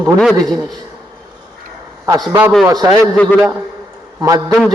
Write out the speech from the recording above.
বুনিয়াদি জিনিস। আসবাব ও ওয়াসাইল যেগুলা, মাধ্যম।